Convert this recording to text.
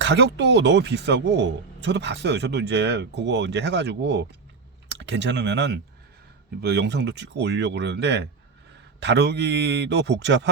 가격도 너무 비싸고 저도 봤어요. 저도 이제 그거 이제 해가지고 괜찮으면은 뭐 영상도 찍고 올리려고 그러는데 다루기도 복잡하고.